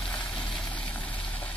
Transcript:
(no speech)